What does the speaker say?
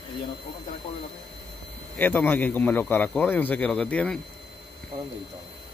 Ella no come caracoles la mía. Esto no hay quien comer los caracoles, yo no sé qué es lo que tienen. ¿Dónde está?